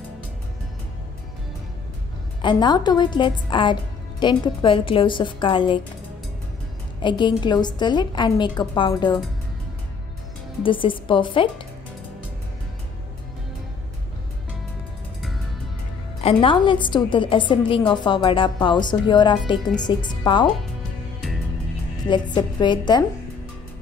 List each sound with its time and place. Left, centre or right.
2.4 s a woman's voice: centre
7.0 s a woman's voice: centre
10.6 s a woman's voice: centre
16.2 s a woman's voice: left
22.1 s a woman's voice: centre